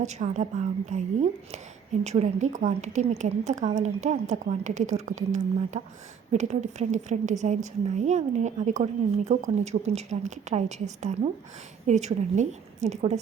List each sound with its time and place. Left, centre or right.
0.0 s a woman's voice: right